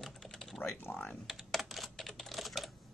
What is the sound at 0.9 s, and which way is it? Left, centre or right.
Speech, left.